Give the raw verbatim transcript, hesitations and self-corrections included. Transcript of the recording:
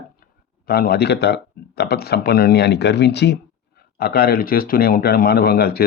తాను అధిక త తప సంపన్నుని అని గర్వించి అకార్యాలు చేస్తూనే ఉంటాడు, మానభంగాలు.